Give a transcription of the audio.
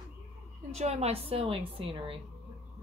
Enjoy my sewing scenery.